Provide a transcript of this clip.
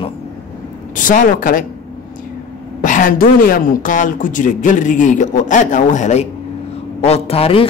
Tusaaloo kale, waxaan doonayaa muuqaal ku jira gallerygayga oo aad aan u helay oo taariikh.